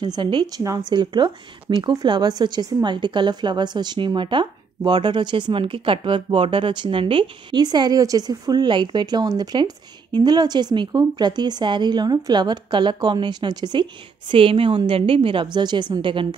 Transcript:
అండి. చినాన్ సిల్క్లో మీకు ఫ్లవర్స్ వచ్చేసి multi colour flowers వచ్చినాయి అన్నమాట. బార్డర్ వచ్చేసి మనకి cut work border వచ్చిందండి. ఈ శారీ వచ్చేసి ఫుల్ లైట్ వెయిట్లో ఉంది ఫ్రెండ్స్. ఇందులో వచ్చేసి మీకు ప్రతి శారీలోనూ flower colour combination వచ్చేసి సేమే ఉందండి, మీరు అబ్జర్వ్ చేసి ఉంటే కనుక.